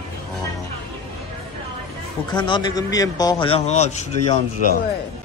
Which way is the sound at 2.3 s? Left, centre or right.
Centre.